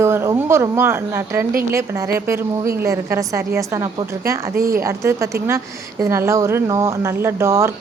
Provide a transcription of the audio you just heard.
ரொம்ப ரொம்ப நான் ட்ரெண்டிங்லேயே இப்போ நிறைய பேர் மூவிங்கில் இருக்கிற சாரீஸ் தான் நான் போட்டிருக்கேன். அதே அடுத்தது பார்த்திங்கன்னா இது நல்லா ஒரு நல்ல டார்க்.